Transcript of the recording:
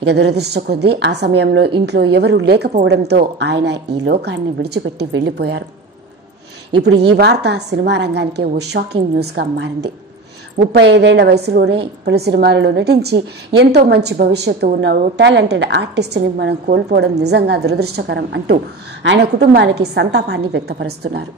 ఇక దురదృష్ట కొద్దీ ఆ సమయంలో ఇంట్లో ఎవరూ లేకపోవడంతో ఆయన ఈ లోకాన్ని విడిచిపెట్టి వెళ్లిపోయారు. ఇప్పుడు ఈ వార్త సినిమా రంగానికే ఓ షాకింగ్ న్యూస్గా మారింది. 35 ఏళ్ల వయసులోనే పలు సినిమాలలో నటించి ఎంతో మంచి భవిష్యత్తు ఉన్న ఓ టాలెంటెడ్ ఆర్టిస్ట్ని మనం కోల్పోవడం నిజంగా దురదృష్టకరం అంటూ ఆయన కుటుంబానికి సంతాపాన్ని వ్యక్తపరుస్తున్నారు.